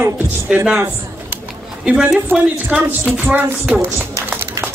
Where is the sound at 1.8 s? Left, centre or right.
Centre.